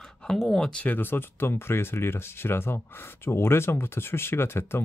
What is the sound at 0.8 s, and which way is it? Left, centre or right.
Speech, left.